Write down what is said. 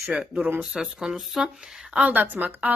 Durumu söz konusu. Aldatmak,